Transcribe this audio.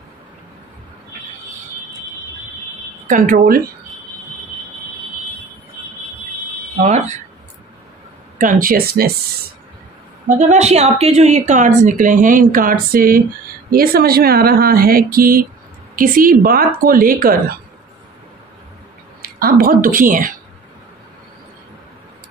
Control और consciousness. मकर राशि, आपके जो ये कार्ड्स निकले हैं, इन कार्ड से ये समझ में आ रहा है कि किसी बात को लेकर आप बहुत दुखी हैं।